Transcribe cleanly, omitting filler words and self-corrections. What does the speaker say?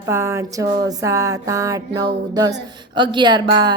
5, 6, 7, 8, 9, 10, 11, 12.